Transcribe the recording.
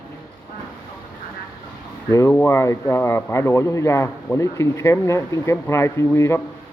หรือว่าจะป๋าโดอยุธยา วันนี้ชิงแชมป์นะชิงแชมป์พลายทีวีครับ